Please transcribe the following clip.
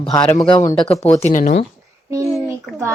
భారముగా ఉండకపోతినను. నేను మీకు.